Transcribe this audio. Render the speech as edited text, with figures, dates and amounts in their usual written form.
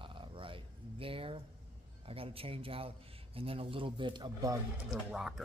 Right there, I got to change out, and then a little bit above the rocker.